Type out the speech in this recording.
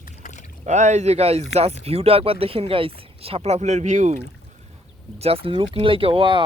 এই যে guys, just ভিউটা একবার দেখেন গাইস, শাপলা ফুলের view, just looking like wow.